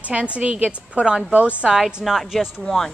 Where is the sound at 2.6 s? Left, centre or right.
Centre.